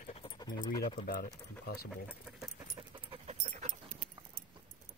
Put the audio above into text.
I'm going to read up about it if possible.